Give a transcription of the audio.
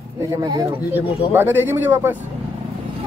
ठीक है, मैं दे रहा हूँ। ठीक है, बाद में देगी मुझे वापस।